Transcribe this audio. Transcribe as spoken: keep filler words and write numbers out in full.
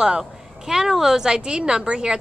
Canelo's I D number here at